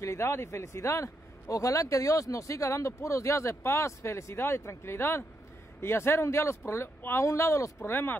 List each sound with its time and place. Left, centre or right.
0.0 s speech: left